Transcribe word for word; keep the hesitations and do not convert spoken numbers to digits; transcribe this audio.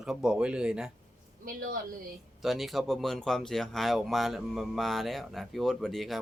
เขาบอกไว้เลยนะ ไม่รอดเลย ตอนนี้เขาประเมินความเสียหายออกมามามาแล้วนะพี่โอ๊ตสวัสดีครับ